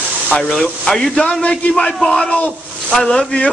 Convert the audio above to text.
Are you done making my bottle? I love you.